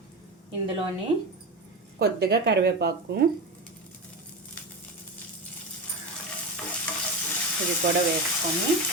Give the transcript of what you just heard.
ఇందులోని కొద్దిగా కరివేపాకు ఇది కూడా వేసుకొని.